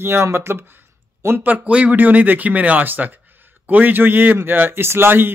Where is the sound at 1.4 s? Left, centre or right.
Right.